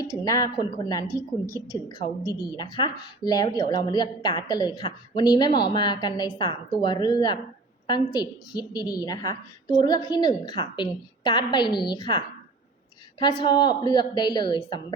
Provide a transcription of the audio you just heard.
ถึงหน้าคนคนนั้นที่คุณคิดถึงเขาดีๆนะคะ แล้วเดี๋ยวเรามาเลือกการ์ดกันเลยค่ะ วันนี้แม่หมอมากันใน 3 ตัวเลือกตั้งจิตคิดดีๆนะคะ ตัวเลือกที่ 1 ค่ะ เป็นการ์ดใบนี้ค่ะ ถ้าชอบเลือกได้เลยสำ